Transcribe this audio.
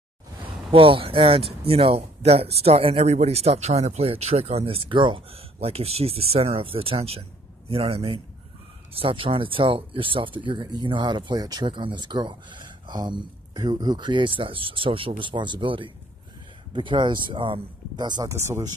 Well, and, you know, that stop, and everybody stop trying to play a trick on this girl, like if she's the center of the attention. You know what I mean? Stop trying to tell yourself that you know how to play a trick on this girl who creates that social responsibility, because that's not the solution.